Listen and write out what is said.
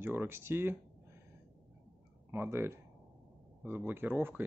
Dior XT, модель с блокировкой.